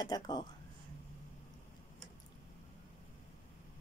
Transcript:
D'accord.